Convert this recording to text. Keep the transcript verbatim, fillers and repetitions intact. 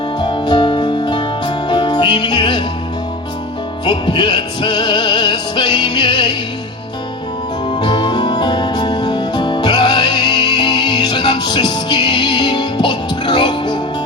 I mnie w opiece swej miej. Dajże nam wszystkim po trochu.